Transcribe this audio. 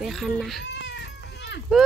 Peb qhov na.